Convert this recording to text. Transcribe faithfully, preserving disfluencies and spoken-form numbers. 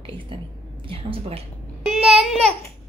Ok, está bien. Ya, vamos a apagarla.